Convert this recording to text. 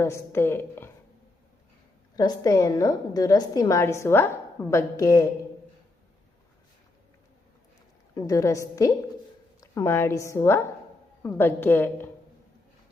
ರಸ್ತೆಯನ್ನು ದುರಸ್ತಿ ಮಾಡಿಸುವ ಬಗ್ಗೆ. ದುರಸ್ತಿ ಮಾಡಿಸುವ ಬಗ್ಗೆ.